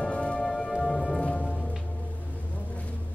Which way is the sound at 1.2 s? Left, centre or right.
Centre.